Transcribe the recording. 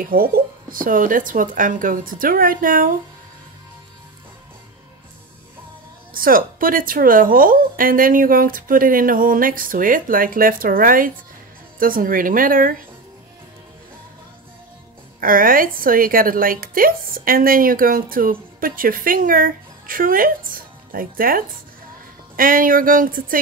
Hole. So that's what I'm going to do right now. So put it through a hole and then you're going to put it in the hole next to it, like left or right, doesn't really matter. Alright, so you got it like this, and then you're going to put your finger through it, like that, and you're going to take